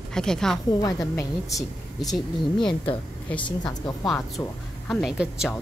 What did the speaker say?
还可以看到户外的美景，以及里面的可以欣赏这个画作，它每个角。